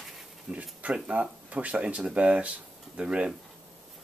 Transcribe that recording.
And just print that, push that into the base, the rim.